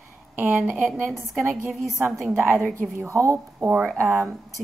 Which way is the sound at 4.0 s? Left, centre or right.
Right.